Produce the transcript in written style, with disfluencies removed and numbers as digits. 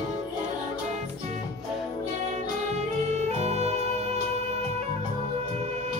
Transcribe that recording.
(no speech)